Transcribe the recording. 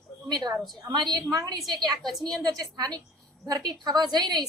ઉમેદવારો છે. અમારી એક માંગણી છે કે આ કચ્છની અંદર જે સ્થાનિક ભરતી થવા જઈ રહી.